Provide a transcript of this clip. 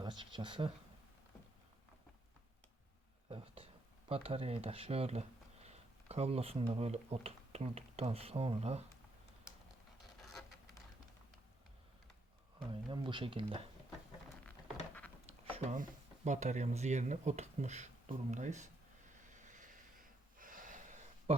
Açıkçası. Evet. Bataryayı da şöyle kablosunu da böyle oturtturduktan sonra aynen bu şekilde. Şu an bataryamızı yerine oturtmuş durumdayız.